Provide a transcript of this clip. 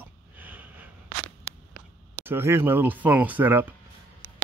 So here's my little funnel setup.